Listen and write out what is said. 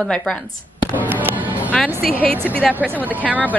With my friends. I honestly hate to be that person with the camera, but